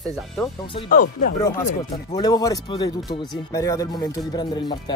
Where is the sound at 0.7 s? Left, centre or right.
Left.